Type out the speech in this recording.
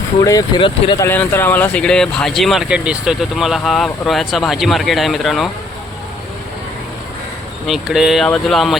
पुढे फिरत फिरत आल्यानंतर आम्हाला इकडे भाजी मार्केट दिसतोय. तो तुम्हाला हा रोह्याचा भाजी मार्केट आहे मित्रांनो. आणि इकडे या बाजूला.